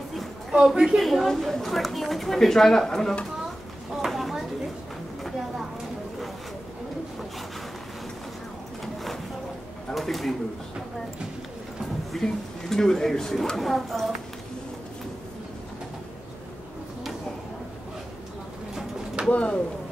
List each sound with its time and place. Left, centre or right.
0.5 s a woman's voice: right
0.9 s a woman's voice: centre
3.9 s a sound: centre
8.8 s a sound: centre
9.9 s speech: centre
12.1 s a woman's voice: centre
19.3 s speech: left